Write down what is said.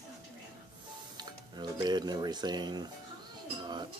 The bed and everything. Not.